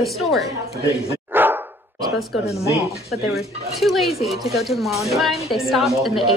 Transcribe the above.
The store. Supposed to go to the mall, but they were too lazy to go to the mall in time. They stopped and they ate.